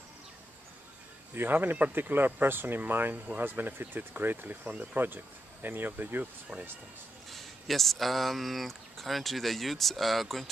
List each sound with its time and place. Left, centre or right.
1.3 s speech: right
7.2 s speech: centre